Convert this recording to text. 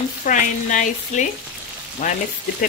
Frying nicely. The